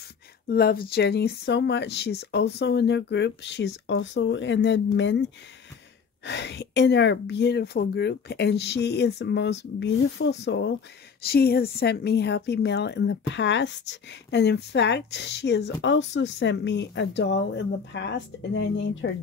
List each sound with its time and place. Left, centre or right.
0.5 s a woman's voice: left
6.2 s a woman's voice: left